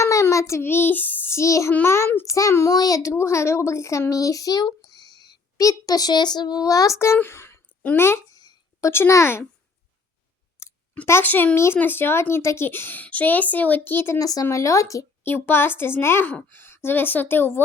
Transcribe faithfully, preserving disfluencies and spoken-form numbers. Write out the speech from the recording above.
Матвій Сігма. Це моя друга рубрика міфів. Підпишися, будь ласка. Ми починаємо. Перший міф на сьогодні такий, що якщо летіти на самольоті і впасти з нього з висоти у.